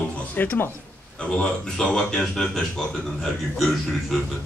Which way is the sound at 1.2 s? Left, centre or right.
Centre.